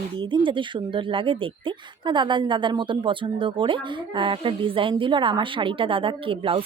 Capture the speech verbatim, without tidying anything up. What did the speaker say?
দিয়ে দিন যাতে সুন্দর লাগে দেখতে। তা দাদা দাদার মতন পছন্দ করে একটা ডিজাইন দিল। আর আমার শাড়িটা দাদা কে ব্লাউজ।